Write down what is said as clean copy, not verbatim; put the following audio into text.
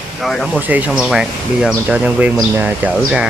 Rồi đóng oxy xong rồi các bạn. Bây giờ mình cho nhân viên mình chở ra.